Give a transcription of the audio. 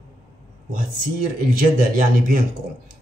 وهتصير الجدل يعني بينكم.